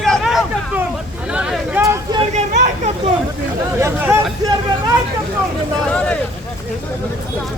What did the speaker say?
నాయకత్వం, కేసీఆర్ గారి నాయకత్వం, కేసీఆర్ గారి నాయకత్వం.